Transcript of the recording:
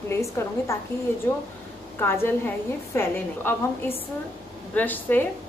Place करूँगी ताकि ये जो काजल है ये फैले नहीं। तो अब हम इस ब्रश से